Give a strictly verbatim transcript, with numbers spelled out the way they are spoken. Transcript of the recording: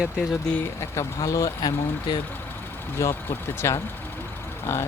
যদি একটা ভালো অ্যামাউন্টের জব করতে চান।